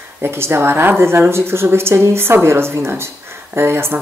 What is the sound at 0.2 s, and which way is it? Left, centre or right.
A woman's voice, right.